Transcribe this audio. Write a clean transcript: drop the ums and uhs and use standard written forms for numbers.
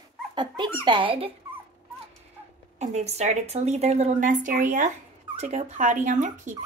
A big bed, and they've started to leave their little nest area to go potty on their pee.